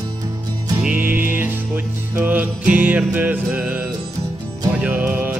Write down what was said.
És hogyha kérdezel, magyar.